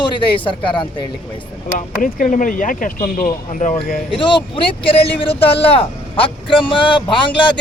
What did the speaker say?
ಇದೆ ಈ ಸರ್ಕಾರ ಅಂತ ಹೇಳಲಿಕ್ಕೆ ಬಯಸ್ತೇನೆ. ಅಲ್ಲ, ಪುನೀತ್ ಕೆರೆಹಳ್ಳಿ ಮೇಲೆ ಯಾಕೆ ಅಷ್ಟೊಂದು ಅಂದ್ರೆ ಅವ್ರಿಗೆ? ಇದು ಪುನೀತ್ ಕೆರೆಹಳ್ಳಿ ವಿರುದ್ಧ ಅಲ್ಲ, ಅಕ್ರಮ ಬಾಂಗ್ಲಾದೇಶ.